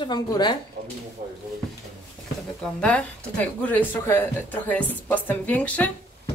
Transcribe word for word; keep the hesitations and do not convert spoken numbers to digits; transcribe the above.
Wam górę. Jak to wygląda. Tutaj u góry jest trochę, trochę jest postęp większy.